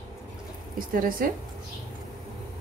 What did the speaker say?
इस तरह से।